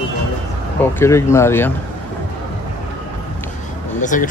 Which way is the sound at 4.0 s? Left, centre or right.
Left.